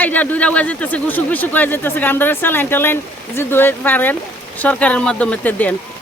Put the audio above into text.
এটা দুইটা হয়ে যেতেছে, গুসুক বিসুক হয়ে যেতেছে। আমরা স্যালাইন ট্যালাইন যদি পারেন সরকারের মাধ্যমে দেন।